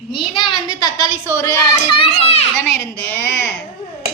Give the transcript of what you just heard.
நீ தான் வந்து தக்காளி சோறு அது இதுன்னு சொல்லிட்டு தானே இருந்த.